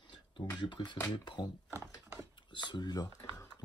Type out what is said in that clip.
Donc j'ai préféré prendre celui-là.